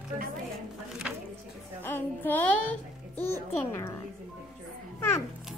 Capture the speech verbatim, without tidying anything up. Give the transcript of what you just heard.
And they eat dinner. Um.